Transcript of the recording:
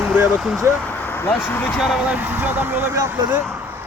Buraya bakınca. Lan şuradaki arabalar bitince adam yola bir atladı.